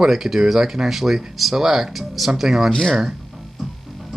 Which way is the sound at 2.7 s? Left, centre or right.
Centre.